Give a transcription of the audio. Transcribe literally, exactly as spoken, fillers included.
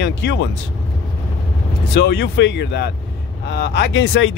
Cubans. So you figure that. Uh, I can say.